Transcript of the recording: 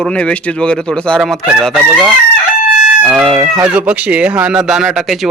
करून हे वेस्टेज वगैरे थोडंसं आरामात खातात. आता बघा, हा जो पक्षी आहे हा ना दाना टाकायची.